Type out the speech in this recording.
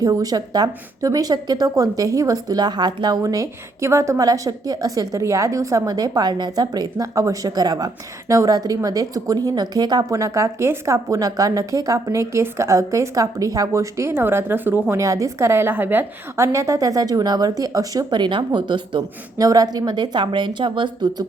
घेऊ शकता. तुम्ही शक्यतो कोणत्याही वस्तूला हात लावू नये किंवा तुम्हाला शक्य असेल तर या दिवसामध्ये पाळण्याचा प्रयत्न अवश्य करावा. नवरात्रीमध्ये चुकूनही नखे कापू नका, केस कापू नका. नखे कापणे, केस कापणे ह्या गोष्टी नवरात्र सुरू होण्याआधीच करायला हव्यात, अन्यथा त्याचा जीवनावरती अशुभ परिणाम होत असतो. नवरात्रीमध्ये चामड्यांच्या वस्तू.